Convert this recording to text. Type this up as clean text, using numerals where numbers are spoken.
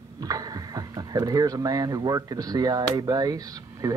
But here's a man who worked at a CIA base, who